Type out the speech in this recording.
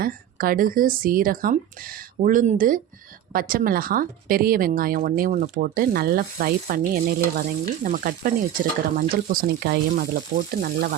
கடுகு, சீரகம், உளுந்து, பச்சை மிளகாய், பெரிய வெங்காயம் ஒன்றே ஒன்று போட்டு நல்லா ஃப்ரை பண்ணி எண்ணெயிலே வதங்கி நம்ம கட் பண்ணி வச்சுருக்கிற மஞ்சள் பூசணிக்காயும் அதில் போட்டு நல்லா.